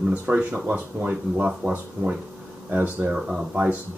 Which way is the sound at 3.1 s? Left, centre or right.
Centre.